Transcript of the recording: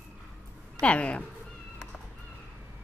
There we go.